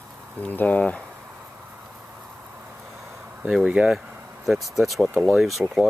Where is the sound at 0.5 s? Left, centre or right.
Left.